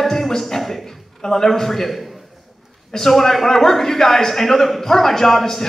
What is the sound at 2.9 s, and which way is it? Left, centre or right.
A man's voice, centre.